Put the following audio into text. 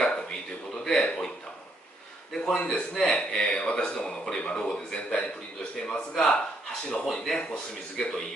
ってもいいということで、こういったもので、これにですね、私どものこれ今ロゴで全体にプリントしていますが、端の方にね、こう墨付けといい。